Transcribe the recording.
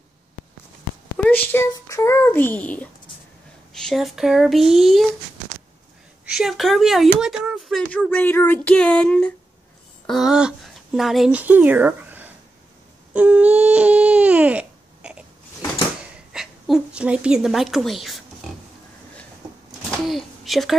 Where's Chef Kirby? Chef Kirby? Chef Kirby, are you at the refrigerator again? Not in here. Ooh, he might be in the microwave. Chef Kirby?